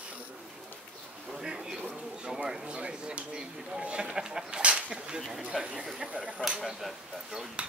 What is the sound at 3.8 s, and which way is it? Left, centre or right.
Speech, right.